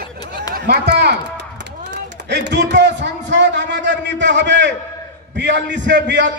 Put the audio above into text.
মাতাল। এই দুটো সংসদ আমাদের নিতে হবে। 42-এ 42।